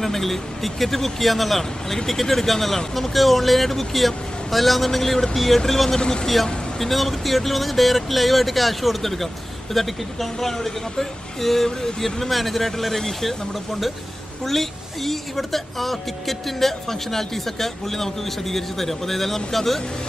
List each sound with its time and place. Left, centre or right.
0.0 s speech: centre
5.9 s speech: left
6.2 s speech: centre